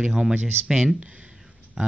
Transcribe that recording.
How much I spent.